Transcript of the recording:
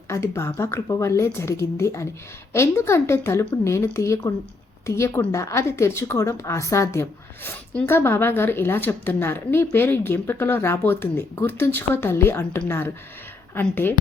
అది బాబా కృప వల్లే జరిగింది అని. ఎందుకంటే తలుపు నేను తీయకుండా అది తెరుచుకోవడం అసాధ్యం. ఇంకా బాబాగారు ఇలా చెప్తున్నారు, నీ పేరు ఎంపికలో రాబోతుంది, గుర్తుంచుకో తల్లి అంటున్నారు. అంటే.